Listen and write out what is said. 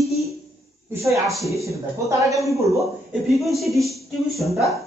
কি বিষয় আসে সেটা দেখো। তার আগে আমি বলবো এই ফ্রিকোয়েন্সি ডিস্ট্রিবিউশনটা।